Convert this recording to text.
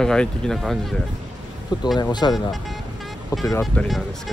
街的な感じで、ちょっとね、おしゃれなホテルあったりなんですけど。